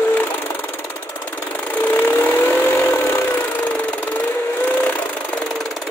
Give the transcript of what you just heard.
(no speech)